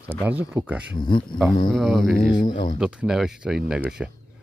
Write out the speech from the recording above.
Za bardzo pukasz. O, no widzisz, dotknęłeś co innego się.